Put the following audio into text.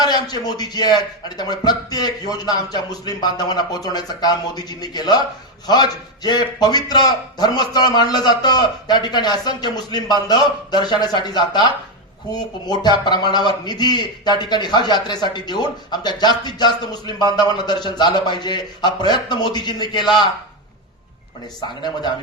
आमचे मोदीजी आहेत आणि त्यामुळे प्रत्येक योजना आमच्या मुस्लिम बांधवांना पोहोचवण्याचं काम मोदीजींनी केलं. हज जे पवित्र धर्मस्थळ मानलं जातं, त्या ठिकाणी असंख्य मुस्लिम बांधव दर्शनासाठी जातात. खूप मोठ्या प्रमाणावर निधी त्या ठिकाणी हज यात्रेसाठी देऊन आमच्या जास्तीत जास्त मुस्लिम बांधवांना दर्शन झालं पाहिजे, हा प्रयत्न मोदीजींनी केला. पण हे सांगण्यामध्ये आम्ही